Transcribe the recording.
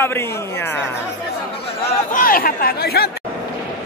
Cabrinha. Foi, rapaz, nós.